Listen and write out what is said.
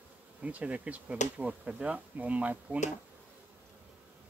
În funcție de câți păduchi vor cădea, vom mai pune.